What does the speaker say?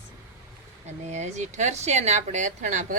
અને હજી ઠરશે ને આપણે અથાણા.